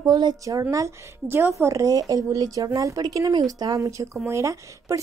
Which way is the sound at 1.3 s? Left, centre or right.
Right.